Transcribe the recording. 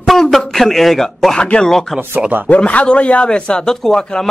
Bal dadkan eega oo xaggeen loo kala socdaa. War maxaad ula yaabaysaa? Dadku waa kala.